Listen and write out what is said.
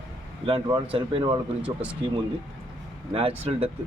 ఇలాంటి వాళ్ళు చనిపోయిన వాళ్ళ గురించి ఒక స్కీమ్ ఉంది, న్యాచురల్ డెత్.